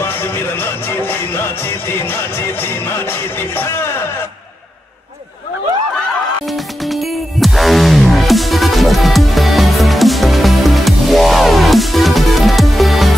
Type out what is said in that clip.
Mira नाची थी नाची थी नाची थी नाची थी।